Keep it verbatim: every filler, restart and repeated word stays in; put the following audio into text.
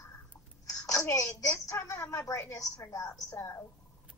Okay, this time I have my brightness turned up, so.